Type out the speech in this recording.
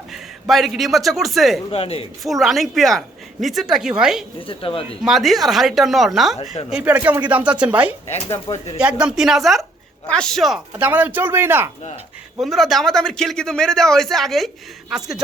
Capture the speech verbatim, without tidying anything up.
বাইরে কি ডিম বাচ্চা করছে? Full running. Full running pair. নিচেরটা কি ভাই? নিচেরটা মাদি। মাদি আর হাড়িটা নর না? হাড়িটা নর। এই পেয়ারটা কেমন কি দাম চাচ্ছেন ভাই? একদম পঁয়ত্রিশ। একদম তিন হাজার পাঁচশো। দামাদামি চলবেই না। না। বন্ধুরা, দামাদামির খিল কিন্তু মেরে দেওয়া হয়েছে আগেই আজকে।